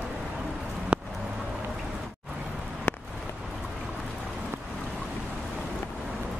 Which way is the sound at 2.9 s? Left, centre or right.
Left.